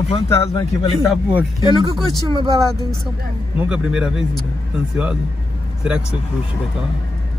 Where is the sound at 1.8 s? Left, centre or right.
Centre.